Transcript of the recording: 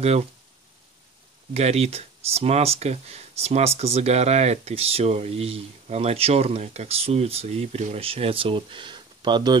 Горит смазка, смазка загорает, и все, и она черная, коксуется и превращается вот в подобие.